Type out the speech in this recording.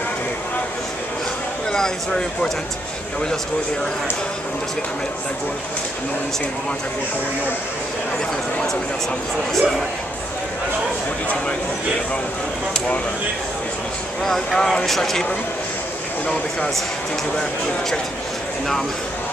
Well, it's very important that we just go there and just get that goal. You know, you saying we want a goal going home. I definitely want a medal, so I'm focused on that. What did you make of the whole Mukwala business? Well, we should keep him, you know, because I think he'll be a big threat. And